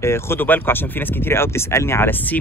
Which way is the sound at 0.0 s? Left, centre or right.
Centre.